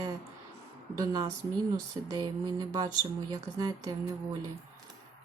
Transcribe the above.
До нас мінус іде, і ми не бачимо, як, знаєте, в неволі.